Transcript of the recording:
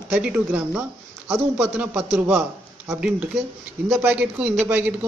32 gram தான். அதுவும் பார்த்தோன்னா 10 ரூபா அப்படின்னு இருக்குது. இந்த பேக்கெட்டுக்கும் இந்த பேக்கெட்டுக்கும்.